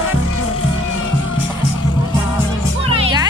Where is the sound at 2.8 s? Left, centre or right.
Centre.